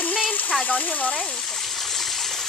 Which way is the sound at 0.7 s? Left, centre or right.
Left.